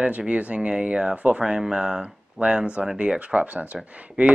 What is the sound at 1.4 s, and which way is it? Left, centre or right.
Speech, centre.